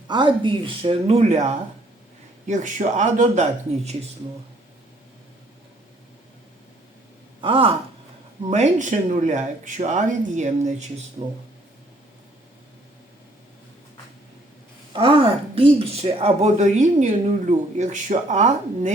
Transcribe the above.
А більше нуля, якщо А додатнє число. А менше нуля, якщо А від'ємне число. А більше або дорівнює нулю, якщо А не